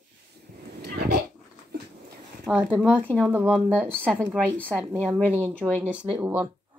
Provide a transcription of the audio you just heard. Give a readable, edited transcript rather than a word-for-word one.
Damn it. I've been working on the one that Seven Great sent me. I'm really enjoying this little one.